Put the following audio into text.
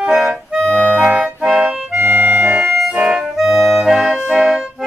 (no speech)